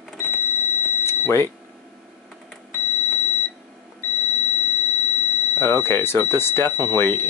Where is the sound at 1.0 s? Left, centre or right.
Left.